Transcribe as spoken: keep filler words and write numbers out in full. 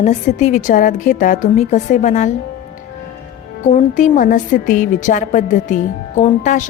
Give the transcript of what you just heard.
मनस्थिती विचारात घेता तुम्ही कसे बनाल? कोणती मनस्थिती, विचारपद्धती, कोणता?